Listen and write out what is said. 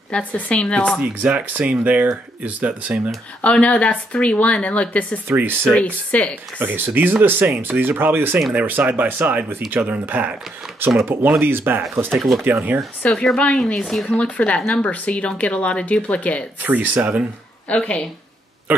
That's the same though. It's the exact same there. Is that the same there? Oh no, that's 3-1. And look, this is 3-6. 3-6. Okay, so these are the same. So these are probably the same, and they were side by side with each other in the pack. So I'm going to put one of these back. Let's take a look down here. So if you're buying these, you can look for that number so you don't get a lot of duplicates. 3-7. Okay.